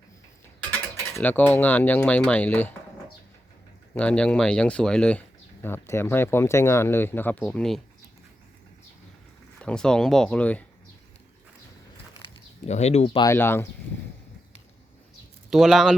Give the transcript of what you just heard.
แล้วก็งานยังใหม่ๆเลย งานยังใหม่ยังสวยเลยนะครับแถมให้พร้อมใช้งานเลยนะครับผมนี่ ทั้งสองบอกเลย เดี๋ยวให้ดูปลายราง ตัวรางอ